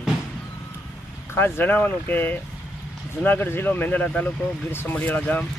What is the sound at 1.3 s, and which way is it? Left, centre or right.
Speech, left.